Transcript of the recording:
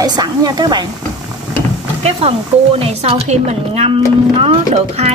Để sẵn nha các bạn. Cái phần cua này sau khi mình ngâm nó được 2.